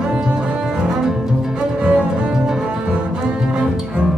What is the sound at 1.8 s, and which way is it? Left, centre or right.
Music, right.